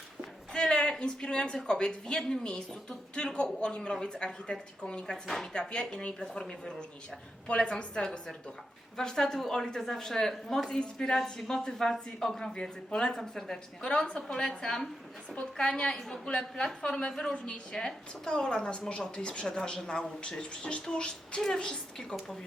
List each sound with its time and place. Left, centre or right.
0.5 s a sound: centre
1.6 s a woman's voice: centre
5.2 s speech: centre
5.5 s a woman's voice: centre